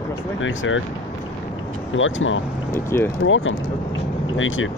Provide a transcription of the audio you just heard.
Thanks, Eric. Good luck tomorrow. Thank you. You're welcome. Thank you.